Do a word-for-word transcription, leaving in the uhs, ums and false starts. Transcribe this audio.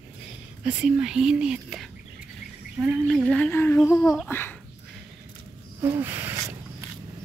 Kasi mainit. Walang naglalaro. Oof.